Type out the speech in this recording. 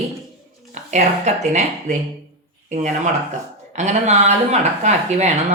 ഇറക്കത്തിനെ ഇതേ ഇങ്ങനെ മടക്കുക. അങ്ങനെ 4 മടക്കാക്കി വേണം.